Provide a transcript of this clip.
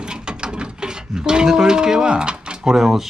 で、取り付けはこれを。